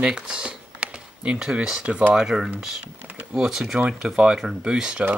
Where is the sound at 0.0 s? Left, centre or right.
Centre.